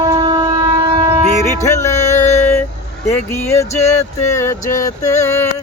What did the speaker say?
বিড়ি ঠেলে এগিয়ে যেতে যেতে।